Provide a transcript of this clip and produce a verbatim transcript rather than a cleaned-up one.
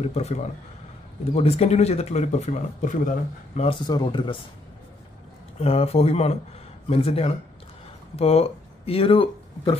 ഒരു പെർഫ്യൂമാണ്. ഇതിപ്പോൾ ഡിസ്കണ്ടിന്യൂ ചെയ്തിട്ടുള്ള ഒരു പെർഫ്യൂമാണ്. പെർഫ്യൂം ഇതാണ്, നാർസിസോ റോഡ്രിഗസ് ഫോർ ഹിമാണ്, മെൻസിന്റെ ആണ്. അപ്പോൾ ഈ ഒരു പെർഫ്യൂം.